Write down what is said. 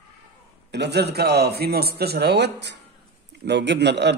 الأوفزار في 116 اهوت. لو جبنا الأرض.